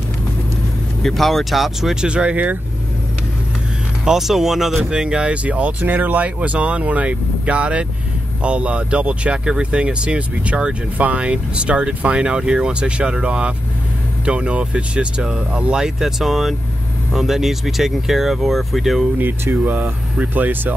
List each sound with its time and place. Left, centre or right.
1.0 s speech: centre
2.0 s speech: right
4.0 s speech: centre
4.9 s speech: centre
19.5 s speech: right